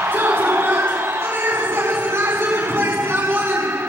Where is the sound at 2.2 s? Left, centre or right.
Right.